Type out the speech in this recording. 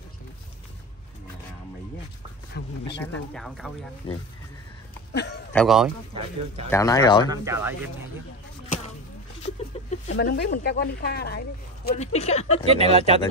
Nhà Mỹ á. Anh chào câu đi anh. Gì? Chào rồi. Chào nãy rồi. Anh chào lại cho em nghe chứ. Mình không biết mình cho con đi kha lại đi. Cái này là chào.